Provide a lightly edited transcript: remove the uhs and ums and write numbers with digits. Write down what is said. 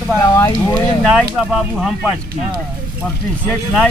Boring नहीं बा बाबू, हम पास की पंपिंग सेट नहीं।